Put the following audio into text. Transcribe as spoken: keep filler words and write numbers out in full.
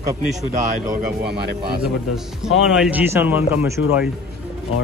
Company शुदा oil होगा वो हमारे पास। ज़बरदस्त। Khan oil ji seven one का मशहूर ऑयल। और।